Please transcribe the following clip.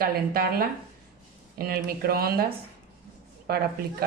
Calentarla en el microondas para aplicar.